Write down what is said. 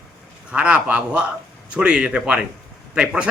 খারাপ আবহাওয়া ছড়িয়ে যেতে পারে। তাই।